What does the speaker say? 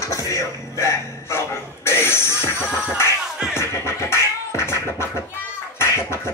Feel that bubble bass.